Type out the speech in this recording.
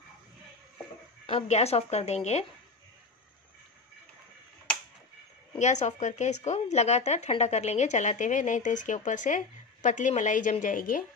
अब gas off कर देंगे। गैस ऑफ करके इसको लगातार ठंडा कर लेंगे चलाते हुए, नहीं तो इसके ऊपर से पतली मलाई जम जाएगी।